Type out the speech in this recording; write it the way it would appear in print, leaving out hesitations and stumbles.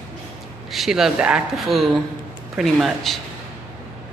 She loved to act a fool, pretty much.